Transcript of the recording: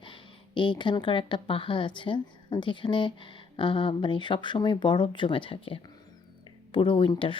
এইখানকার একটা পাহাড় আছে যেখানে মানে সবসময় বরফ জমে থাকে পুরো উইন্টার।